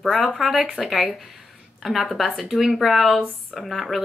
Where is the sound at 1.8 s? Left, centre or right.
Centre.